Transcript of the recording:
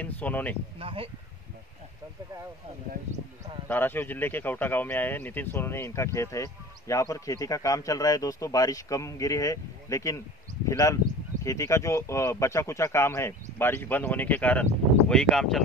सोनोने धाराशिव जिले के कौटा गांव में आए हैं। नितिन सोनोने इनका खेत है। यहाँ पर खेती का काम चल रहा है दोस्तों। बारिश कम गिरी है, लेकिन फिलहाल खेती का जो बचा कुचा काम है, बारिश बंद होने के कारण वही काम चल।